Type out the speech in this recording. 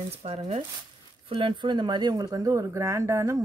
பாருங்கள், full and full இந்த மாதிரி உங்களுக்கு வந்து ஒரு கிராண்டான.